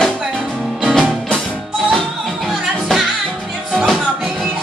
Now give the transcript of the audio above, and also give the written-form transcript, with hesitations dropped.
Well, oh, what a time it's gonna be.